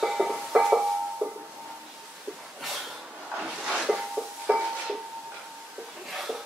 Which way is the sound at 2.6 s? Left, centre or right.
Centre.